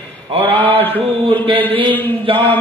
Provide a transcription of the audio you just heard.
और आशूर के दिन।